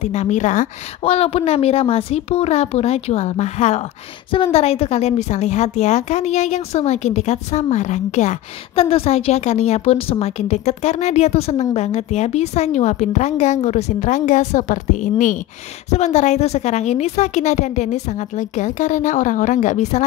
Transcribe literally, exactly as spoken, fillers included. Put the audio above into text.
Namira, walaupun Namira masih pura-pura jual mahal. Sementara itu kalian bisa lihat ya, Kania yang semakin dekat sama Rangga. Tentu saja Kania pun semakin dekat karena dia tuh seneng banget ya bisa nyuapin Rangga, ngurusin Rangga seperti ini. Sementara itu sekarang ini Sakinah dan Denny sangat lega karena orang-orang nggak bisa